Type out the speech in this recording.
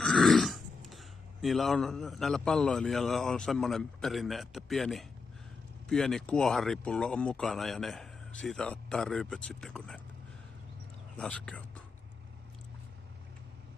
Näillä palloilijoilla on semmoinen perinne, että pieni kuoharipullo on mukana ja ne siitä ottaa ryypyt sitten, kun ne laskeutuu.